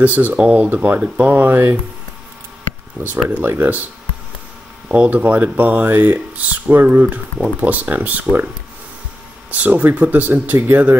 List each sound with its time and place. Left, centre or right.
0.0 s speech: right
3.0 s speech: right
4.8 s speech: right
9.5 s speech: right